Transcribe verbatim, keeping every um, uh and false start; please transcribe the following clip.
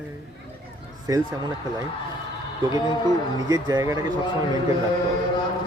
Sales এমন একটা line, তোকে কিন্তু নিজের জায়গাটাকে সবসময় মেনটেন রাখতে হবে।